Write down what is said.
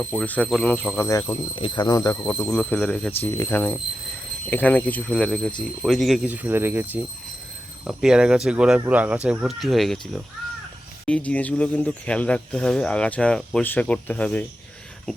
পরিষ্কার করলাম সকালে। এখন এখানেও দেখো কতগুলো ফেলে রেখেছি, এখানে এখানে কিছু ফেলে রেখেছি, ওইদিকে কিছু ফেলে রেখেছি। পেয়ারা গাছের গোড়ায় পুরো আগাছায় ভর্তি হয়ে গেছিলো। এই জিনিসগুলো কিন্তু খেয়াল রাখতে হবে, আগাছা পরিষ্কার করতে হবে।